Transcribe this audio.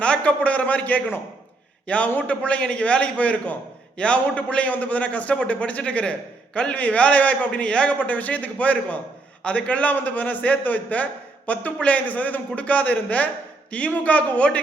நாக்கப்படுங்கிற மாதிரி கேட்கணும். என் வீட்டு பிள்ளைங்க இன்னைக்கு வேலைக்கு போயிருக்கோம், என் வீட்டு பிள்ளைங்க வந்து பார்த்தீங்கன்னா கஷ்டப்பட்டு படிச்சுட்டு இருக்கிற கல்வி வேலை வாய்ப்பு அப்படின்னு ஏகப்பட்ட விஷயத்துக்கு போயிருக்கோம். அதுக்கெல்லாம் வந்து பார்த்தீங்கன்னா சேர்த்து வைத்த 10.5% கொடுக்காத இருந்த திமுகவுக்கு ஓட்டு.